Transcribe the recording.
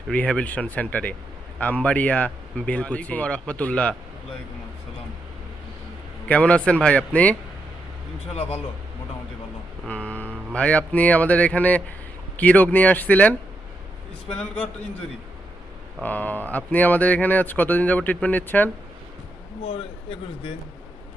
Rehabilitation সেন্টারে, আমবাড়িয়া, বেলকুচি। রহমতুল্লাহ। ওয়ালাইকুম আসসালাম। কেমন আছেন ভাই আপনি? ইনশাল্লাহ ভালো, মোটামুটি ভালো। ভাই আপনি আমাদের এখানে কি রোগ নিয়ে আসছিলেন? Spinal cord injury. আপনি আমাদের এখানে আজ কতদিন যাবত ট্রিটমেন্ট নিচ্ছেন? মোর 21 দিন।